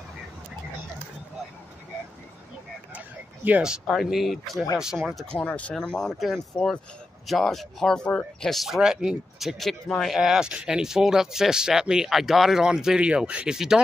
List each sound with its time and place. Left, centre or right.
3.9 s speech: centre
5.2 s speech: centre
5.8 s speech: centre